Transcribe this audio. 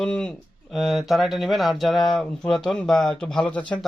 তারা এটা নেবেন, আর যারা পুরাতন বা একটু ভালো চাচ্ছেন।